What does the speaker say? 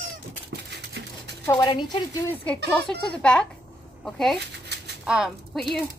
So what I need you to do is get closer to the back, okay? Put your